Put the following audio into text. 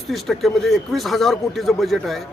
30% म्हणजे 21,000 कोटीचं बजेट आहे.